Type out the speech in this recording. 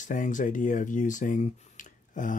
Stang's idea of using